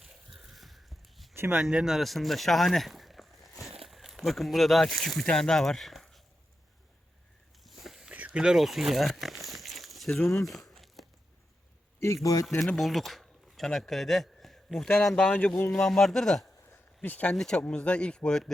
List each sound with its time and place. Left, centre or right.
0.0 s biting: centre
1.4 s speech: right
1.6 s speech: centre
7.6 s a sound: centre
8.1 s crumpling: centre
10.4 s a sound: centre
11.9 s a man's voice: left
12.7 s speech: centre
17.0 s speech: left
17.3 s speech: centre